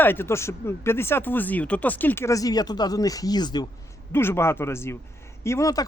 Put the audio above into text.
То ж 50 возів, то скільки разів я туди до них їздив? Дуже багато разів. І воно так.